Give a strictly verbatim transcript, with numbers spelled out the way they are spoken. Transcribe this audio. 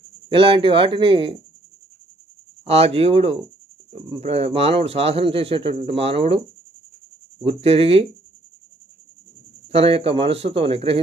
ఇలాంటి వాటిని ఆ జీవుడు, మానవుడు, సాధన చేసేటటువంటి మానవుడు గుర్తెరిగి తన యొక్క మనస్సుతో నిగ్రహించి.